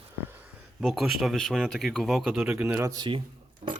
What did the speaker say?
Bo koszta wysłania takiego wałka do regeneracji.